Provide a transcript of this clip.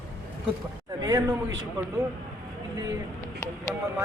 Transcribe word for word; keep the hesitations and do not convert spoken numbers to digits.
ಕೂತ್ಕೊ. ಸಭೆಯನ್ನು ಮುಗಿಸಿಕೊಂಡು ಇಲ್ಲಿ ನಮ್ಮ.